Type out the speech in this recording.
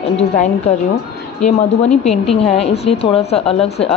Design कर रही हूँ। ये मधुबनी पेंटिंग है, इसलिए थोड़ा सा अलग से।